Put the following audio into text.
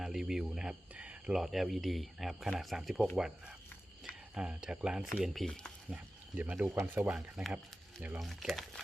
รีวิวนะครับหลอด LED นะครับขนาด 36 วัตต์นะครับ จากร้าน CNP นะครับเดี๋ยวมาดูความสว่างกันนะครับ เดี๋ยวลองแกะ